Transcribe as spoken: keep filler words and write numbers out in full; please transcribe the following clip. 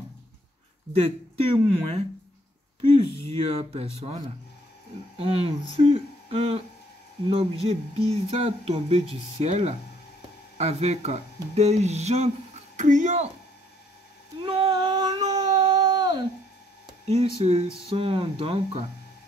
Des témoins, plusieurs personnes ont vu un objet bizarre tomber du ciel avec des gens criant « Non, non !» Ils se sont donc